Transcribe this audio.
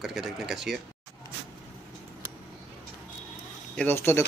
करके देखते हैं कैसी है। ये दोस्तों देखो।